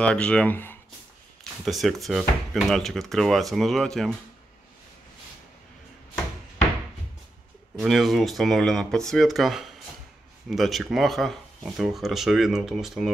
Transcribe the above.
Также эта секция, пенальчик открывается нажатием. Внизу установлена подсветка, датчик маха. Вот его хорошо видно, вот он установлен.